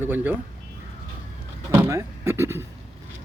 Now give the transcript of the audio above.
கொஞ்சம் நாம்.